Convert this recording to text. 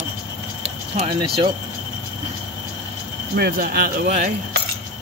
Tighten this up. Move that out of the way.